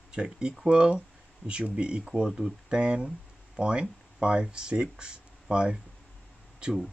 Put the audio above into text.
Check equal, it should be equal to 10.5652.